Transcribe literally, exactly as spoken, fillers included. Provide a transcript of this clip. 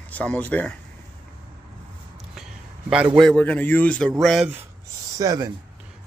It's almost there. By the way, we're gonna use the Rev seven.